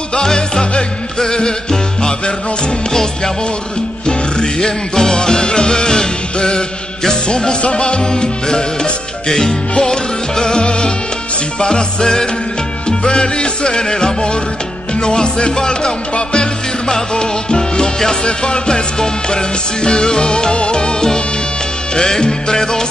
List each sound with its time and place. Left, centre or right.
0.1 s music: left
4.0 s music: left